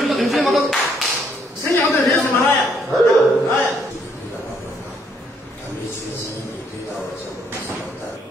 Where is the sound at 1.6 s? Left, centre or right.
Left.